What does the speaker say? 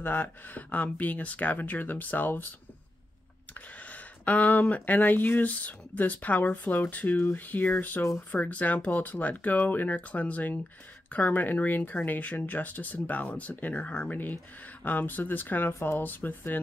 That being a scavenger themselves. And I use this PowerFlow to here. So for example, to let go, inner cleansing, karma and reincarnation, justice and balance, and inner harmony. So this kind of falls within